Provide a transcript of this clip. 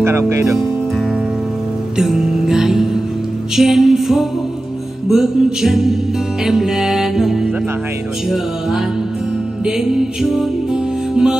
Karaoke được. Từng ngày trên phố bước chân em lẻ loi, rất là hay luôn. Chờ anh đến chốn.